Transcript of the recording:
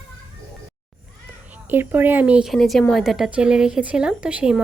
এরপরে আমি এখানে যে ময়দাটা চেলে রেখেছিলাম, তো সেই